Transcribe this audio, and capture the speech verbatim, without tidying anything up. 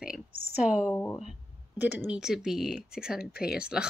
So it didn't need to be six hundred pages long.